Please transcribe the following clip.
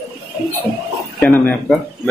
अच्छा, क्या नाम है आपका?